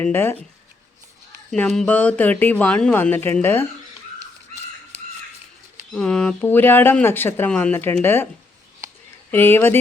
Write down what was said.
Number 31 വന്നിട്ടുണ്ട്. പൂരാടം നക്ഷത്രം വന്നിട്ടുണ്ട്. രേവതി.